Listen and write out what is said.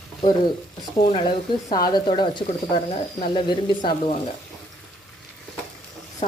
ஒரு ஸ்பூன் அளவுக்கு சாதத்தோடு வச்சு கொடுத்து பாருங்கள், நல்லா விரும்பி சாப்பிடுவாங்க.